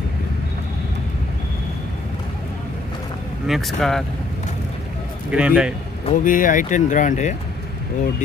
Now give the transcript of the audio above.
Next car Grand i. वो भी i10 grand है, वो।